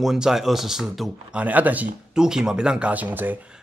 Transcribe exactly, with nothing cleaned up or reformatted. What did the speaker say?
温在二十四度，按呢啊，但是拄起嘛袂当加伤济。